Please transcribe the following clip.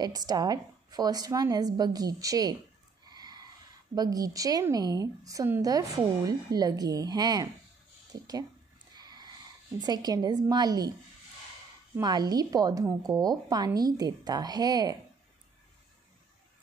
Let's start. First one is बगीचे। बगीचे में सुंदर फूल लगे हैं। ठीक है। सेकंड is माली। माली पौधों को पानी देता है।